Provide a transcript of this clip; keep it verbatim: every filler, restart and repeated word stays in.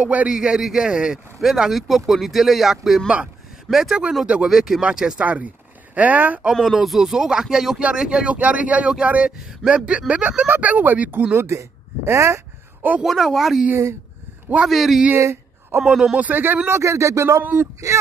Wẹ́rí gẹ́rígẹ́ mẹ́nà ikpokpo ní délé ya pé ma mẹ́tẹ́gbẹ́ no dẹ̀gbẹ́ ke Manchester rí. Eh, ọmọ náà zozo ga hia yo hia re hia yo hia re hia yo hia re me me me ma beg we bi ku no de. Eh, okwo na wa rie wa ve rie ọmọ náà mo se ge mi no ge gbe no mu.